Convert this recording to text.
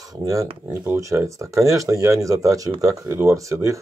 У меня не получается так. Конечно, я не затачиваю, как Эдуард Седых.